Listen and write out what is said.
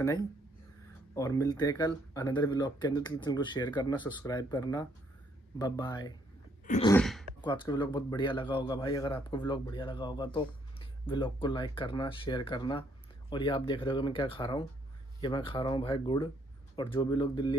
नहीं। और मिलते हैं कल अनदर व्लॉग के अंदर। चैनल को शेयर करना, सब्सक्राइब करना। Bye bye. आपको आज का व्लॉग बहुत बढ़िया लगा होगा भाई। अगर आपको व्लॉग बढ़िया लगा होगा तो व्लॉग को लाइक करना, शेयर करना। और ये आप देख रहे हो मैं क्या खा रहा हूँ, ये मैं खा रहा हूँ भाई गुड़। और जो भी लोग दिल्ली।